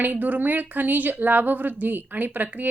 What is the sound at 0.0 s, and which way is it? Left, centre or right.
A woman's voice, right.